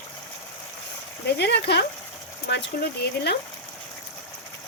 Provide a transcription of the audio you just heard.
ভেজে রাখা মাছগুলো দিয়ে দিলাম।